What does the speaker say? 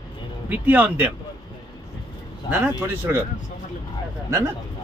Pity on them. నాన్న కోటేశ్వర గారు, నాన్న.